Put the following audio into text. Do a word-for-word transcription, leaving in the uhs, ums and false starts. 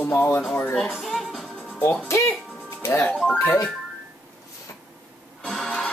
Them all in order. Okay? Yeah, okay.